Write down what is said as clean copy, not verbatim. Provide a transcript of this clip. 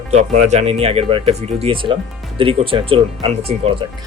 তো আপনারা জানেনই, আগেরবার একটা ভিডিও দিয়েছিলাম। দেরি করছি না, চলুন আনবক্সিং করা যাক।